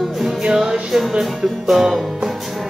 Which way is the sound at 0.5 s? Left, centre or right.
Centre.